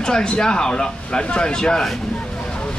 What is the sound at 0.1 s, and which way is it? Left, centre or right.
Speech, centre.